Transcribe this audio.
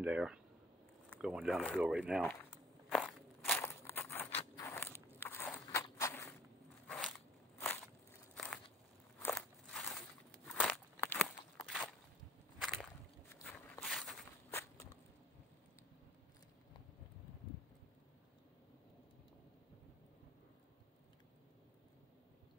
There, going down the hill right now.